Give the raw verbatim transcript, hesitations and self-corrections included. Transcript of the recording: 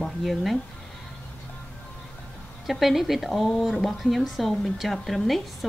របស់យើងហ្នឹង។ ចាពេលនេះវីដេអូរបស់ខ្ញុំសូមបញ្ចប់ត្រឹមនេះ។